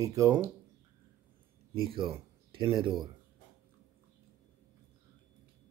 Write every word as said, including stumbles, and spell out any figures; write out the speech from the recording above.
Nico, Nico, tenedor.